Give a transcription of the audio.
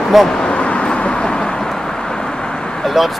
Mom. A lot.